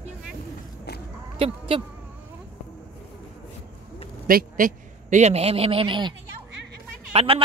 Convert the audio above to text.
Chum chum. Đi đi. Đi ra mẹ mẹ mẹ mẹ. Bánh bánh.